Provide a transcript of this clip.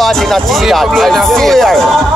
Party in a T-Dot. I swear.